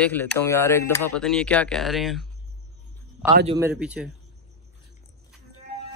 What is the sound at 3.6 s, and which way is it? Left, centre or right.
Speech, centre.